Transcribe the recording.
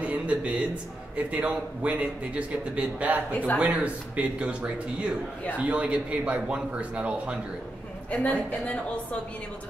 In the bids, if they don't win it, they just get the bid back, but the winner's bid goes right to you. Yeah. So you only get paid by one person, not all 100. And then also being able to